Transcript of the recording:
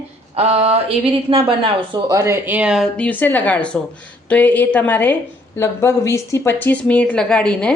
એવી રીતના બનાવશો, અરે એ દિવસે લગાડશો તો એ તમારે લગભગ 20થી 25 મિનિટ લગાડીને.